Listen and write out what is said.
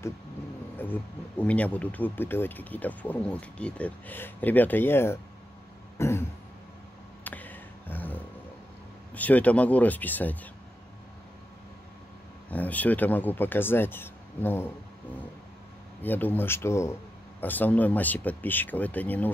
У меня будут выпытывать какие-то формулы, какие-то. Ребята, я все это могу расписать, все это могу показать, но я думаю, что основной массе подписчиков это не нужно.